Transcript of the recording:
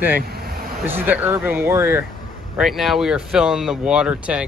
Thing. This is the Urban Warrior. Right now we are filling the water tank.